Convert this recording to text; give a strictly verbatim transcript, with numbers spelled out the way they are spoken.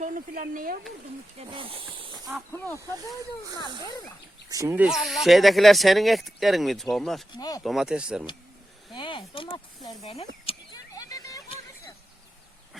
Onu filan neye vurdum işte ben. Aklın olsa böyle olmaz değil mi? Şimdi şeydekiler senin ektiklerin mi tohumlar? Ne? Domatesler mi? He, domatesler benim.